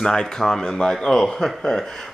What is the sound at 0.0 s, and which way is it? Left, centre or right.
Speech, centre.